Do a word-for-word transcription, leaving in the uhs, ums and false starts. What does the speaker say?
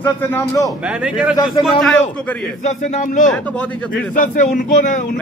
इज्जत से नाम लो। मैं नहीं कह रहा, जिसको इज्जत से नाम लो, चाहे उसको करिए। इज्जत से नाम लो। मैं तो बहुत इज्जत से लेता हूँ। इज्जत से उनको।